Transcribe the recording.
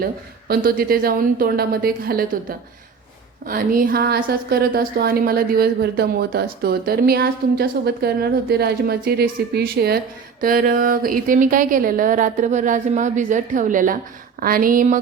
पण तो तिथे जाऊन तोंडामध्ये घालत होता आणि हा असाच करत असतो आणि मला दिवसभर दमवत असतो. तर मी आज तुमच्यासोबत करणार होते राजमाची रेसिपी शेअर. तर इथे मी काय केलेलं, रात्रभर राजमा भिजत ठेवलेला आणि मग.